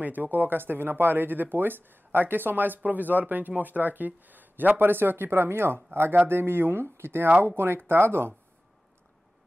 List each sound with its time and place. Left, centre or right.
0.0 s speech: right